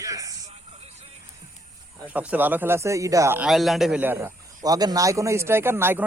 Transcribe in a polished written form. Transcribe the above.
সবচেয়ে ভালো খেলা আছে ইটা আয়ারল্যান্ডের প্লেয়াররা। ও আগে নাই কোনো স্ট্রাইকার, নাই কোনো।